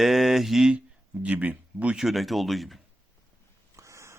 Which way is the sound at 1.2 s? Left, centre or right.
Right.